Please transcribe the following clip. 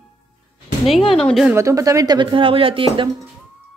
नहीं खाना मुझे हलवा, तुम्हें पता मेरी तबीयत खराब हो जाती है एकदम।